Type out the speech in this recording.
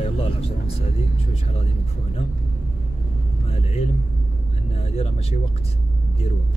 يلاه 10:30 هادي، شوف شحال غادي نوقفو هنا، مع العلم ان هادي راه ماشي وقت ديروها.